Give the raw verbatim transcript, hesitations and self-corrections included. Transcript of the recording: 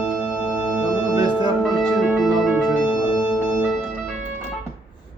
Ben bunu beste yapmak için kullandım çocuklar.